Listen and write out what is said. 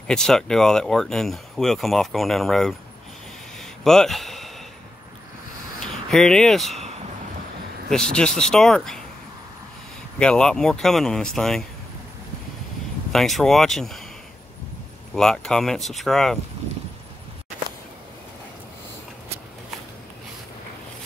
It sucked to do all that work and then the wheel come off going down the road. But here it is. This is just the start. Got a lot more coming on this thing. Thanks for watching. Like, comment, subscribe.